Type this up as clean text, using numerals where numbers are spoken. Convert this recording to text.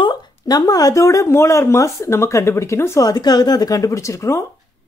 நம்ம அதோட molar mass நம்ம கண்டுபிடிக்கணும். ஸோ அதுக்காக தான் அதை கண்டுபிடிச்சிருக்கிறோம்.